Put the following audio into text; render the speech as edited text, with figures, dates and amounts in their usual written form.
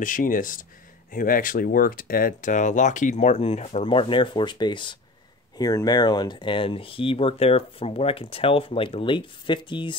Machinist who actually worked at Lockheed Martin or Martin Air Force Base here in Maryland, and he worked there, from what I can tell, from like the late 50s.